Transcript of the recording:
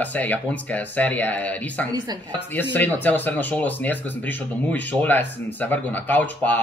Vse japonske serije risank. Risanke. Jaz celo srednjo šolo sem jaz, ko sem prišel domov iz šole, sem se vrgel na kavč pa.